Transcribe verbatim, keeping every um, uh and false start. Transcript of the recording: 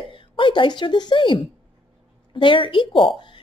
My dice are the same. They are equal.